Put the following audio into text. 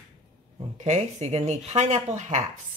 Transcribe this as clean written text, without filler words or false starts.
Okay, so you're gonna need pineapple halves.